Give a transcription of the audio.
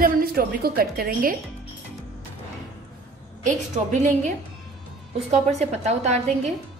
हम अपनी स्ट्रॉबेरी को कट करेंगे। एक स्ट्रॉबेरी लेंगे, उसका ऊपर से पत्ता उतार देंगे।